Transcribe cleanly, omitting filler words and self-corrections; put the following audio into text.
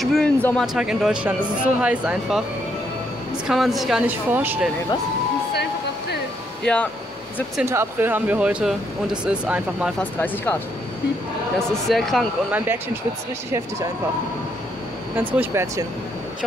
Schwülen Sommertag in Deutschland. Es ist so heiß einfach. Das kann man sich gar nicht vorstellen, ey, was? Es ist einfach April. Ja, 17. April haben wir heute und es ist einfach mal fast 30 Grad. Das ist sehr krank und mein Bärtchen schwitzt richtig heftig einfach. Ganz ruhig, Bärtchen. Ich